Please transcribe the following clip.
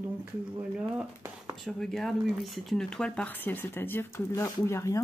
Donc voilà, je regarde, oui, c'est une toile partielle, c'est-à-dire que là où il n'y a rien,